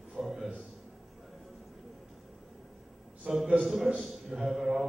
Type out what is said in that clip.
for us. Some customers, you have around.